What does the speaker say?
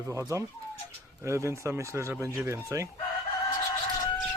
Wychodzą, więc to myślę, że będzie więcej.